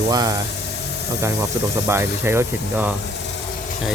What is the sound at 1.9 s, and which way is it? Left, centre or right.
Speech, centre.